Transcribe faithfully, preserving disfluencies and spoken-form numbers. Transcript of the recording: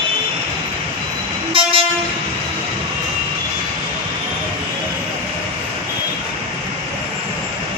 (no speech)